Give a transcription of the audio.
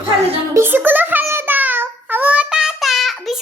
বিশুগুলো ফেলে দাও। ও টাটা।